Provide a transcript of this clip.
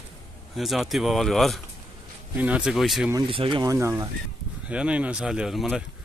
यो चाहिँ अति बवाल घर। यिनीहरू चाहिँ गइसक्यो, मुन्टिसक्यो, म पनि जानु लाग्यो। हेर्न यिनीहरू सालीहरू मलाई।